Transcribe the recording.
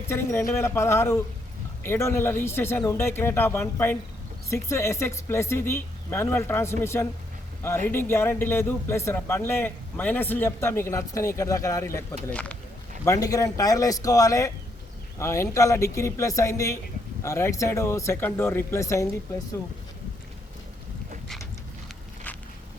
Manufacturing 2016 ఏడో నెల registration, Hyundai Creta 1.6 SX plus. ఇది manual transmission, reading guarantee లేదు. ప్లస్ బండ్లే మైనస్లు చెప్తా, మీకు నచ్చితేనే ఇక్కడ దాకా రారి, లేకపోతే లేదు. బండికి రెండు టైర్లు వేసుకోవాలి. వెనకాల డిక్కీ రీప్లేస్ అయింది. Right side second door replace అయింది. ప్లస్.